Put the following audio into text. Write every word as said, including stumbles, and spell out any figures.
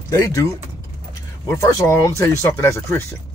They do it. Well, first of all, I'm gonna tell you something as a Christian.